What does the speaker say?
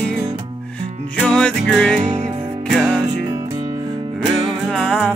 You enjoy the grave, 'cause you've ruined life.